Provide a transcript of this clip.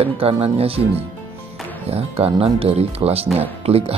Kanannya sini ya, kanan dari kelasnya, klik.